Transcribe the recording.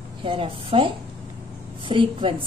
Here Fi frequency.